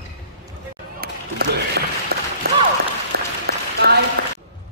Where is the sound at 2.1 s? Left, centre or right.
Right.